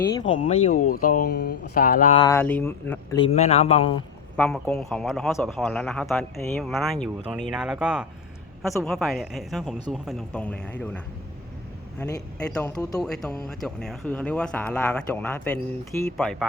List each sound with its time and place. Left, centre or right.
0.3 s speech: centre
2.1 s a man's voice: centre
4.4 s a man's voice: centre